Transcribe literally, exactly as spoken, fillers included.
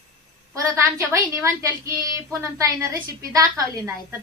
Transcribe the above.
परत आमच्या बहिणी म्हणतील की पूनमताईनं रेसिपी दाखवली नाही, तर.